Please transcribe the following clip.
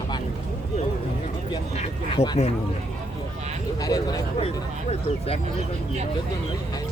60,000